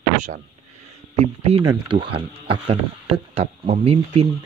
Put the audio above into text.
Keputusan. Pimpinan Tuhan akan tetap memimpin.